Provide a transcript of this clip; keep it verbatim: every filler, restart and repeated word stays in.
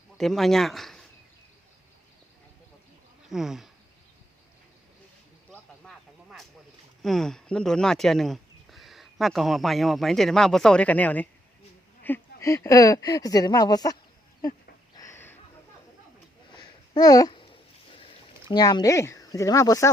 เต็มอาญะ อืม อืมโดนๆมาเที่ยหนึ่ง มากกับหอบใหม่หอบใหม่จะได้มาบ่เศร้าได้กันแนวนี้ เออจะได้มาบ่เศร้า เออ ยามเด้จะได้มาบ่เศร้า